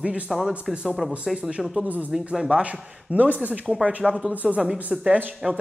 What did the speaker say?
Vídeo está lá na descrição para vocês, estou deixando todos os links lá embaixo. Não esqueça de compartilhar com todos os seus amigos esse teste. É um